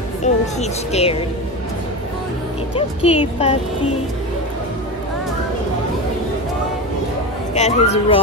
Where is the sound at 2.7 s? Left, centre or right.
Centre.